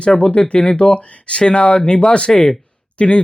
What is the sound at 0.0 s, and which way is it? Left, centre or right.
Speech, left.